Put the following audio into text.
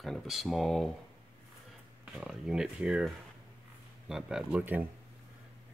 Kind of a small unit here, not bad looking.